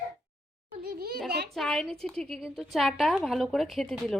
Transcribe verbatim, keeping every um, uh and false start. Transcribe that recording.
দেখো চা এনেছি ঠিকই, কিন্তু চাটা ভালো করে খেতে দিল।